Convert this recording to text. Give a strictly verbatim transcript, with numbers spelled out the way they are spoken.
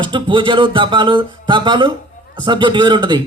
First పూజలు, దపాలు, తపాలు subject వేరు ఉంటుంది.